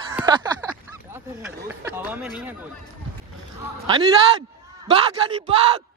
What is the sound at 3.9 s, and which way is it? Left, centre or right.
A man's voice, centre.